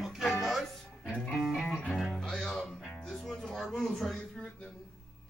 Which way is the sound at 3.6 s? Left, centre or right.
Centre.